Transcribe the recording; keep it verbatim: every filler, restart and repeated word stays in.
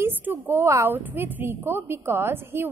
To go out with Rico because he.